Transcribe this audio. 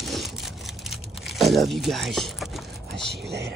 I love you guys. I see you later.